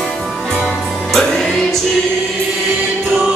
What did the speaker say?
Bendito.